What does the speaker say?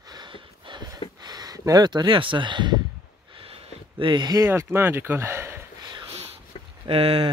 När jag är ute och reser. Det är helt magical.